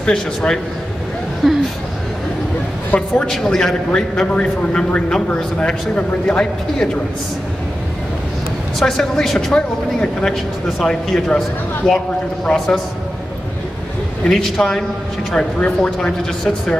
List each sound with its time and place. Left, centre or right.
0.0 s a man's voice: centre
1.4 s a man's voice: centre
2.9 s a woman's voice: left
3.3 s a man's voice: centre
8.7 s a man's voice: centre
14.2 s a man's voice: centre